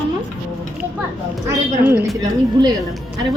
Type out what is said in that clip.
আরেকবার আমাকে দেখে দাও, আমি ভুলে গেলাম। আরেকবার।